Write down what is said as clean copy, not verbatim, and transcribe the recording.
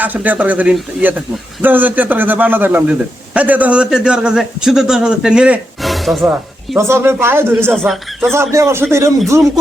800 টাকা তোর কাছে ঋণ ইয়ে থাকবো, 10,000 টাকা তোর কাছে বানা থাকলাম ঋণের। হ্যাঁ, 10,000 টাকা দেওয়ার কাছে শুধু 10,000 টাকা নিয়ে রে। চাচা, চাচা, আপনি পায়ে ধরে চাচা, চাচা, আপনি আমার সাথে এরকম জুম।